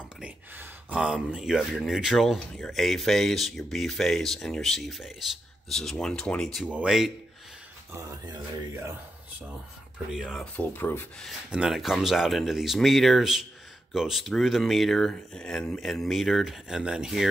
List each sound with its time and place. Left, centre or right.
0.9 s speech: centre
6.6 s speech: centre
10.1 s speech: centre
10.4 s speech: left
11.5 s speech: centre
15.8 s speech: centre